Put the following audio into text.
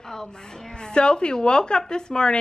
Oh my God. Sophie woke up this morning.